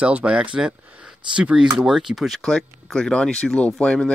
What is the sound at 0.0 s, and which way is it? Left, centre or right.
Speech, centre.